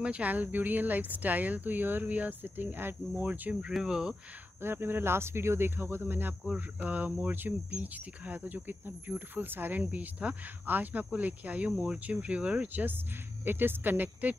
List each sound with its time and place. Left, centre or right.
0.0 s speech: centre
3.7 s speech: centre
4.6 s speech: right